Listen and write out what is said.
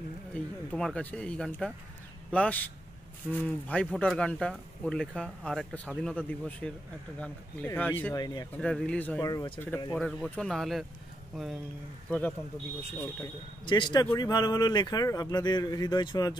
এই তোমার কাছে এই গানটা, প্লাস ভাইফোঁটার গানটা ওর লেখা, আর একটা স্বাধীনতা দিবসের একটা গান লেখা আছে, হয়নি এখন, সেটা রিলিজ হয়নি, সেটা পরের বছর, না হলে প্রজাতন্ত্র দিবসে সেটাকে চেষ্টা করি ভালো ভালো লেখার, আপনাদের হৃদয় ছোঁয়ার।